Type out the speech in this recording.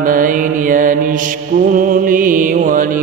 أن اشكر لي.